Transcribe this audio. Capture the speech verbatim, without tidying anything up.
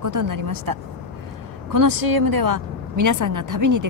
ことになりました。このシーエムでは皆さんが旅に出